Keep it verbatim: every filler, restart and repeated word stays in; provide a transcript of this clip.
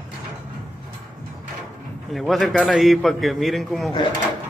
Le voy a acercar ahí para que miren cómo.